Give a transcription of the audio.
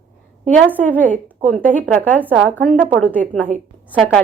या सेवेत कोणत्याही प्रकारचा खंड पडू देत नाहीत. सकाळी.